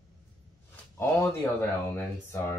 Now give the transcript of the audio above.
All the other elements are